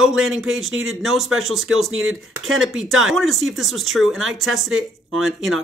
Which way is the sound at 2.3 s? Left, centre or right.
Centre.